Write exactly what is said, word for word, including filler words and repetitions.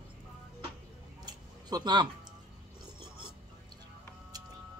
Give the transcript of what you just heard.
สดน้ำ